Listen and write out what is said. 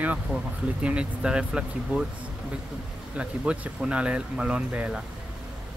אנחנו מחליטים להצטרף לקיבוץ שפונה למלון באילת.